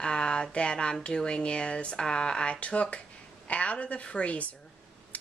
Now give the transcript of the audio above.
that I'm doing is I took out of the freezer.